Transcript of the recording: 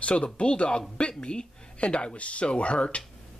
So the bulldog bit me, and I was so hurt.